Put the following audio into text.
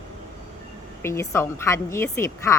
ปี 2020 ค่ะ